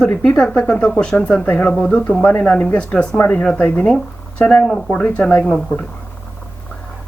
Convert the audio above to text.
Repeat ಆಗ್ತಕ್ಕಂಥ questions ಅಂತ ಹೇಳ್ಬೋದು. ತುಂಬಾ ನಾನು ನಿಮಗೆ ಸ್ಟ್ರೆಸ್ ಮಾಡಿ ಹೇಳ್ತಾ ಇದ್ದೀನಿ. ಚೆನ್ನಾಗಿ ನೋಡ್ಕೊಡ್ರಿ, ಚೆನ್ನಾಗಿ ನೋಡ್ಕೊಡ್ರಿ.